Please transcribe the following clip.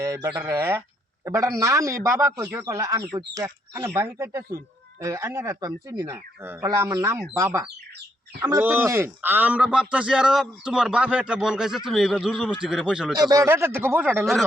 এই বেটারে, এই বেটার নামই বাবা কইছে। কলে আমি কইছি আনে বাহি কাইতেছুন, আনারা তো আমি চিনি না। কলে আমার নাম বাবা। আমরা তো নেই। আমরা ভাবতাছি আর তোমার বাপে একটা বন খাইছে, তুমি এবার জোর জবরদস্তি করে পয়সা লইতাছো। এই বেটাটা থেকে পয়সাটা লইলো।